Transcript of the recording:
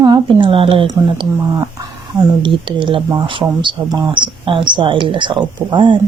Pinaglalagay ko na itong mga ano dito nila, mga foam sa upuan.